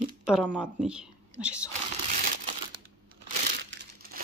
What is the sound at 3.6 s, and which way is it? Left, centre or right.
Crumpling, right.